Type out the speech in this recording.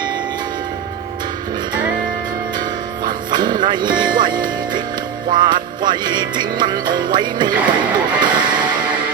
ความฝันในวัยเด็กวาดไว้ทิ้งมันเอาไว้ในวัยหนุ่ม